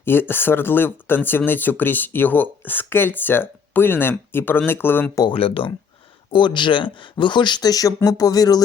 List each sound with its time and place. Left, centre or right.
0.0 s speech: left
6.3 s speech: left